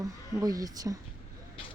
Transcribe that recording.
Боїться.